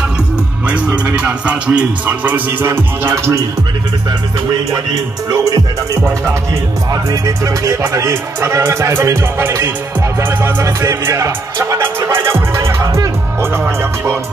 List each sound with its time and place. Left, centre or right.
1.0 s music: centre; by 3.4 s right
5.3 s speech: right
6.9 s speech: right
12.1 s music: right